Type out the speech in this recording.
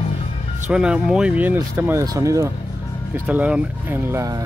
Suena muy bien el sistema de sonido que instalaron en la